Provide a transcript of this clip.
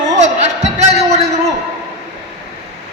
ಅದು ರಾಷ್ಟ್ರಕ್ಕಾಗಿ ಓದಿದ್ರು.